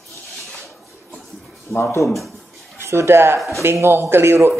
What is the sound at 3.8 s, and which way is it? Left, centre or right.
Speech, right.